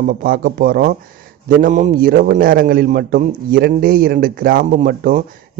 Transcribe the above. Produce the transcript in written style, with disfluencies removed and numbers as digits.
நம்ம பார்க்க போகிறோம். தினமும் இரவு நேரங்களில் மட்டும் இரண்டே இரண்டு கிராம்பு மட்டும்.